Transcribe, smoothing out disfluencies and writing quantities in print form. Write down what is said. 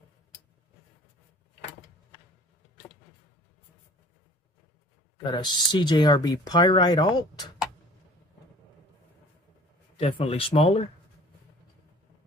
Got a CJRB Pyrite Alt. Definitely smaller.